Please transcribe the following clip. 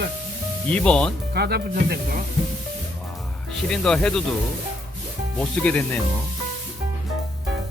2번 가다 분산된 거. 와, 실린더 헤드도 못 쓰게 됐네요.